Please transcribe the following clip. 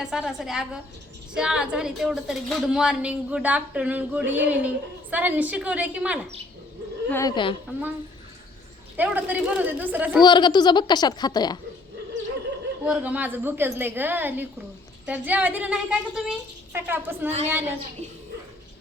सरासरी अगं शाळा झाली तेवढं तरी good morning, good afternoon, good evening सरांनी शिकवले की मला. हाय का? मग तेवढं तरी बनवते दुसरं. पोरग तुझं बघ कशात खात या. पोरग माझं भुकेच लय ग लिकरू. तर जेव्हा दिलं नाही काय का तुम्ही सकाळपासून मी आल्या?